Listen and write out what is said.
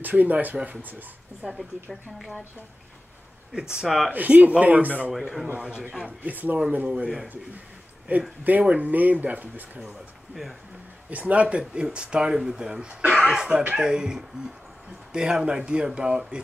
Three nice references. Is that the deeper kind of logic? It's the lower middle way kind of logic. It's lower middle way logic. They were named after this kind of logic. Yeah. It's not that it started with them. It's that they have an idea about